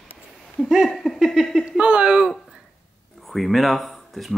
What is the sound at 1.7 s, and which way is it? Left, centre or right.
Speech, right.